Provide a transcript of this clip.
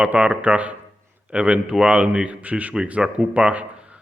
Latarkach, ewentualnych przyszłych zakupach.